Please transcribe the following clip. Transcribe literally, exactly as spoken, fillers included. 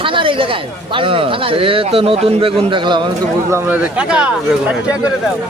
হ্যাঁ, তো এ তো নতুন বেগুন দেখলাম, আমি তো বুঝলাম না যে কি টাইপের বেগুন এটা।